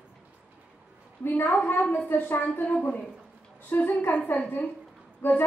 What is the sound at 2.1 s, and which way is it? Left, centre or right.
Speech, left.